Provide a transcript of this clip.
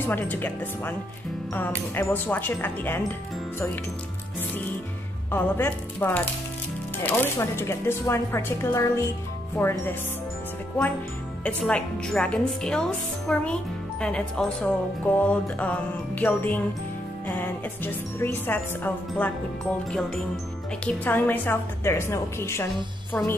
Wanted to get this one. I will swatch it at the end so you can see all of it, but I always wanted to get this one, particularly for this specific one. It's like dragon scales for me, and it's also gold gilding, and it's just three sets of black with gold gilding. I keep telling myself that there is no occasion for me.